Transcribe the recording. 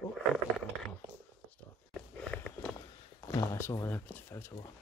Oh. Stop. No, I saw there put a photo up.